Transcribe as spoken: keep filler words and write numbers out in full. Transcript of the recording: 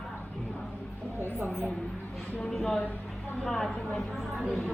สองหนึ่ง ยังมีรอยผ้าใช่ไหม